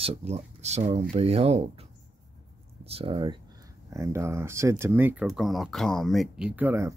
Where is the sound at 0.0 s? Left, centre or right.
Right.